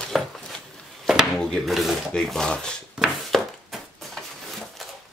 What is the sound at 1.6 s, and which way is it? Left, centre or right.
Speech, centre.